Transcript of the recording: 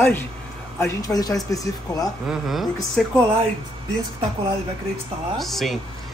A gente vai deixar específico lá, porque se você colar e pensa que tá colado e vai querer instalar. Sim.